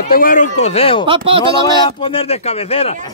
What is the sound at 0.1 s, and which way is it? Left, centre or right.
Speech, left.